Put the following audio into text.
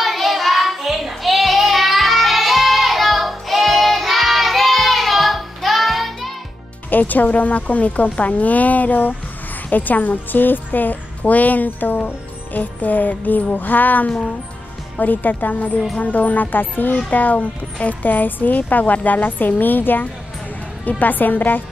He hecho bromas con mi compañero, echamos chistes, cuentos, dibujamos. Ahorita estamos dibujando una casita, así, para guardar la semilla y para sembrar.